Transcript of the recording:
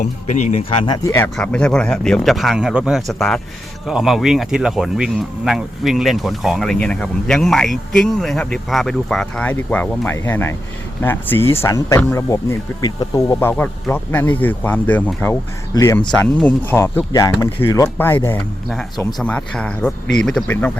เป็นอีกหนึ่งคันฮะที่แอบขับไม่ใช่เพราะอะไรฮะเดี๋ยวจะพังฮะรถเมื่อสตาร์ทก็ออกมาวิ่งอาทิตย์ละหนวิ่งนั่งวิ่งเล่นขนของอะไรเงี้ยนะครับผมยังใหม่กิ้งเลยครับเดี๋ยวพาไปดูฝาท้ายดีกว่าว่าใหม่แค่ไหนนะสีสันเต็มระบบนี่ปิดประตูเบาๆก็ล็อกนั่นนี่คือความเดิมของเขาเหลี่ยมสันมุมขอบทุกอย่างมันคือรถป้ายแดงนะฮะสม smart car รถดีไม่จำเป็นต้องแพ